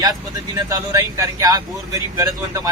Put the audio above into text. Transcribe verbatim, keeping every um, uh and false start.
याच पद्धतीने चालू राहील, कारण की हा गोरगरीब गरजवंत.